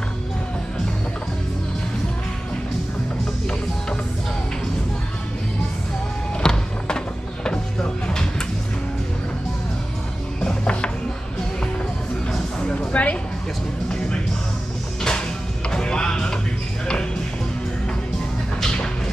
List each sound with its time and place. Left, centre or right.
6.4 s music: centre
7.4 s vehicle: centre
10.4 s music: centre
12.7 s a sound: left
15.0 s music: centre
18.6 s music: centre